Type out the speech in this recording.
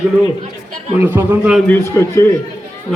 మన స్వతంత్రాన్ని తీసుకొచ్చి.